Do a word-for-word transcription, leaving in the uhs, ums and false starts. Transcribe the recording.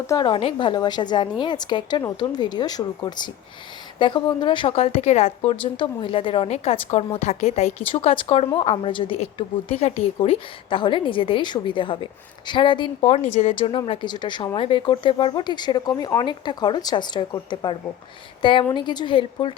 আর অনেক ভালোবাসা জানিয়ে আজকে একটা নতুন ভিডিও শুরু করছি। দেখো বন্ধুরা, সকাল থেকে রাত পর্যন্ত মহিলাদের অনেক কাজকর্ম থাকে, তাই কিছু কাজকর্ম আমরা যদি একটু বুদ্ধি খাটিয়ে করি তাহলে নিজেদেরই সুবিধে হবে। সারাদিন পর নিজেদের জন্য আমরা কিছুটা সময় বের করতে পারবো, ঠিক সেরকমই অনেকটা খরচ সাশ্রয় করতে পারবো। তাই এমনই কিছু হেল্পফুল।